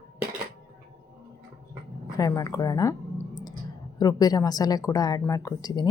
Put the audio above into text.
Fry ಮಾಡ್ಕೊಳ್ಳೋಣ. ರುಬ್ಬಿರೋ ಮಸಾಲೆ ಕೂಡ ಆ್ಯಡ್ ಮಾಡ್ಕೊಳ್ತಿದ್ದೀನಿ.